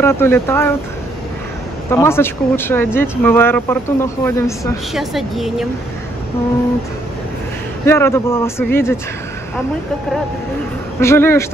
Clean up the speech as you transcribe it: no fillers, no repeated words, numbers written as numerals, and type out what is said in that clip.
Улетают. То масочку лучше одеть, мы в аэропорту находимся. Сейчас оденем. Вот. Я рада была вас увидеть. А мы как рады были. Жалею, что